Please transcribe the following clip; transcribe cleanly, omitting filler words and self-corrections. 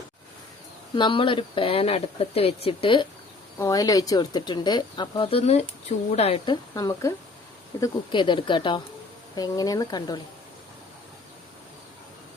നമ്മളൊരു പാൻ അടുപ്പത്ത് വെച്ചിട്ട് ഓയിൽ ഒഴിച്ച് കൊടുത്തിട്ടുണ്ട്. അപ്പോൾ അതൊന്ന് ചൂടായിട്ട് നമുക്ക് ഇത് കുക്ക് ചെയ്തെടുക്കാം കേട്ടോ. അപ്പോൾ എങ്ങനെയെന്ന് കണ്ടോളി.